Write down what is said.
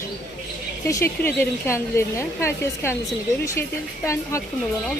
Teşekkür ederim kendilerine. Herkes kendisini görüşedir. Ben hakkım olanı alıyorum.